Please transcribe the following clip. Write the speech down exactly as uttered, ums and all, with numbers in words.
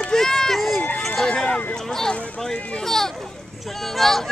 Good steak. Oh yeah, we got right by you. Check that out.